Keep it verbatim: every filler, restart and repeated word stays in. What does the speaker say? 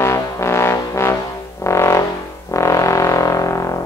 (no speech)